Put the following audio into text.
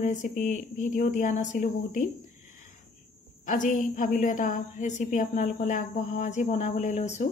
Recipe ভিডিঅ' দিয়া নাছিলোঁ বহুত দিন। আজি ভাবিলোঁ এটা ৰেচিপি আপোনালোকলৈ আগবঢ়াওঁ। আজি বনাবলৈ লৈছোঁ।